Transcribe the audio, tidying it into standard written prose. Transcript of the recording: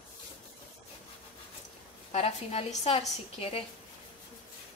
Para finalizar, si quieres.